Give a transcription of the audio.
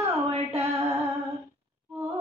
ఓ.